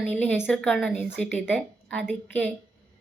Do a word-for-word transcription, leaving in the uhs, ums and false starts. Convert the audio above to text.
ನಾನಿಲ್ಲಿ ಹೆಸರು ಕಾಳನ್ನ ನೆನೆಸಿಟ್ಟಿದ್ದೆ, ಅದಕ್ಕೆ.